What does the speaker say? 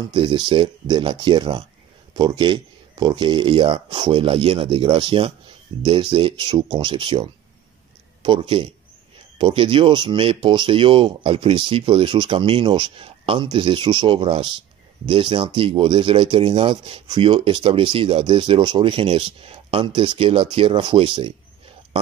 Antes de ser de la tierra. ¿Por qué? Porque ella fue la llena de gracia desde su concepción. ¿Por qué? Porque Dios me poseyó al principio de sus caminos, antes de sus obras. Desde antiguo, desde la eternidad, fui yo establecida, desde los orígenes, antes que la tierra fuese.